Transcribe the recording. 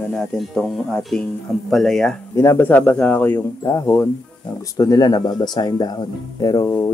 Na natin tong ating ampalaya. Binabasa-basa ko yung dahon. Gusto nila nababasa yung dahon. Pero